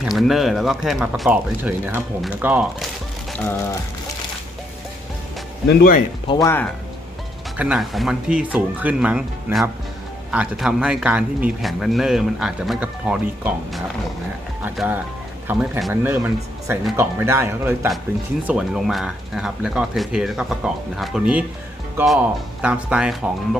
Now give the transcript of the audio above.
แผง runner แล้วก็แค่มาประกอบเฉยๆนะครับผมแล้วก็ เนื่องด้วยเพราะว่า ขนาดของมันที่สูงขึ้นมั้งนะครับ อาจจะทำให้การที่มีแผง runner มันอาจจะไม่กับพอดีกล่องนะครับผมนะอาจจะทำให้แผง runner มันใส่ในกล่องไม่ได้เขาก็เลยตัดเป็นชิ้นส่วนลงมานะครับ แล้วก็เทๆแล้วก็ประกอบนะครับ ตัวนี้ก็ตามสไตล์ของ